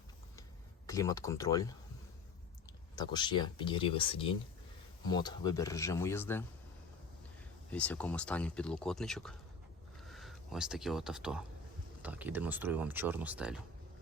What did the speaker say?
Клімат-контроль. Також є підігріви сидінь, мод вибір режиму їзди. Дивіться, в якому стані підлокотничок. Ось таке от авто. Так, і демонструю вам чорну стелю.